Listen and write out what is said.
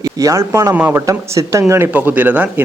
யாழ்ப்பாணம் மாவட்டம் சித்தங்கேணி பகுதியில் தான்.